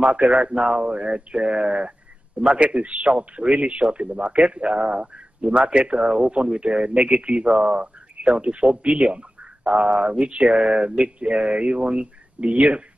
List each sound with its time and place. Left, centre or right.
0.0 s speech: right
7.8 s speech: right
8.6 s speech: right